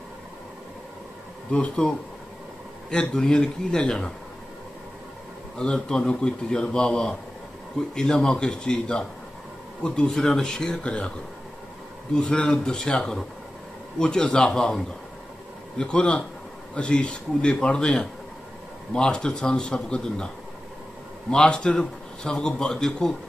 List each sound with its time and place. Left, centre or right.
1.5 s a man's voice: centre
5.6 s a man's voice: centre
12.1 s a man's voice: centre
15.8 s a man's voice: centre
21.3 s a man's voice: centre